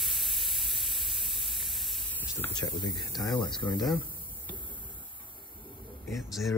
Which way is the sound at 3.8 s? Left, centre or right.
Centre.